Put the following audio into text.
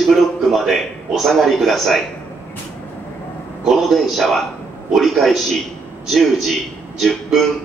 ブロックまでお下がりください。この電車は折り返し10時10分。